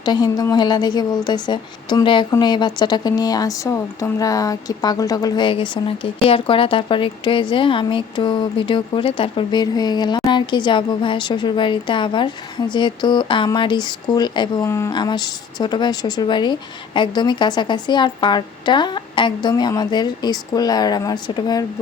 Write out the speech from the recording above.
একটা হিন্দু মহিলা দেখে বলতেছে, তোমরা এখনো এই বাচ্চাটাকে নিয়ে আসো, তোমরা কি পাগল টাগল হয়ে গেছো নাকি? কি আর করা, তারপর একটু এই যে আমি একটু ভিডিও করে তারপর বের হয়ে গেলাম আর কি। যাবো ভাইয়ের শ্বশুর বাড়িতে আবার, যেহেতু আমার স্কুল এবং আমার ছোটো ভাইয়ের শ্বশুরবাড়ি একদমই কাছাকাছি, আর পার্কটা একদমই আমাদের স্কুল আর আমার ছোটো ভাইয়ের।